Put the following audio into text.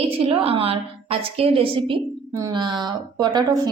এই ছিল আমার আজকের রেসিপি পটাটো।